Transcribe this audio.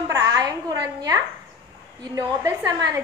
പ്രായം കുറഞ്ഞ ഈ നോബൽ സമ്മാന.